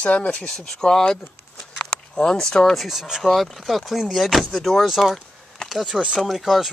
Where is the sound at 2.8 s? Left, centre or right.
Centre.